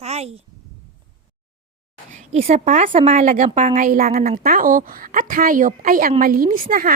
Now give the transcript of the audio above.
Isa pa sa mahalagang pangailangan ng tao at hayop ay ang malinis na